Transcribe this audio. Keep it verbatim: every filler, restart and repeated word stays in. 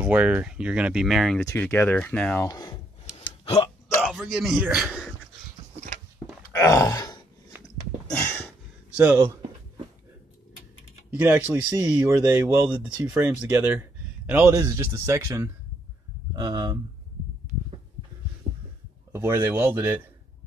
Where you're gonna be marrying the two together now. Oh, forgive me here. Ah. So you can actually see where they welded the two frames together, and all it is is just a section um, of where they welded it.